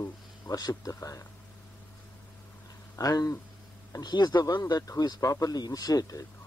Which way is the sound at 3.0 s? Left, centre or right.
Left.